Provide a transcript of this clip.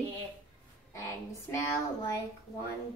And smell like one.